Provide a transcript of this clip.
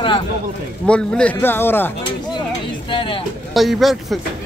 مول مليح باع وراه. الله يبارك فيك.